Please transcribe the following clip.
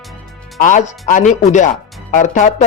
आज आणि उद्या अर्थात.